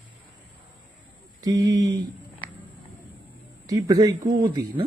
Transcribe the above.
ဒီပရိတ်ကိုသည်နော်။